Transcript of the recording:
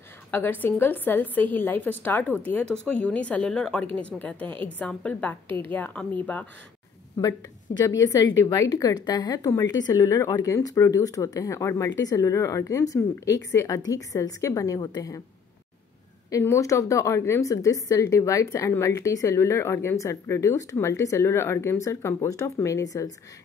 अगर single cell से ही life start होती है तो उसको यूनिसेलुलर ऑर्गेनिज्म कहते हैं। Example bacteria, amoeba. But जब ये सेल डिवाइड करता है तो multi cellular organisms produced होते हैं और multi cellular organisms एक से अधिक सेल्स के बने होते हैं। In most of the organisms, this cell divides and multicellular organisms are produced. Multicellular organisms are composed of many cells.